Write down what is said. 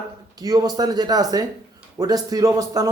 Q অবস্থানে যেটা আছে ওটা স্থির অবস্থান।